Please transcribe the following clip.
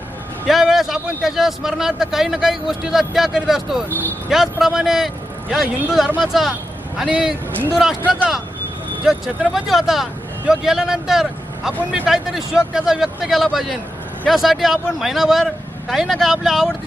त्यावेळेस आपण त्याच्या स्मरणार्थ काही ना काही गोष्टीचा त्याग करीत असतो. त्याचप्रमाणे या हिंदू धर्माचा आणि हिंदू राष्ट्राचा जो छत्रपती होता तो गेल्यानंतर आपण बी काहीतरी शोक त्याचा व्यक्त केला पाहिजे. त्यासाठी आपण महिनाभर काही ना काही आपल्या आवडती.